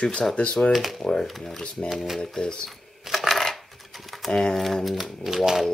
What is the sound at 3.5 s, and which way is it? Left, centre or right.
Coin, centre.